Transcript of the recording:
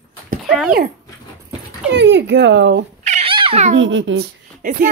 Come here. There you go. Is he